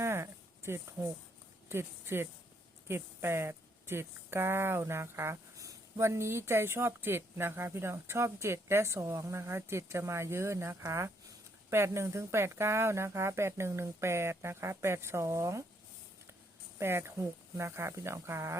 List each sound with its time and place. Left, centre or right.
0.0 s a sound: right
1.7 s speech: right
16.7 s speech: right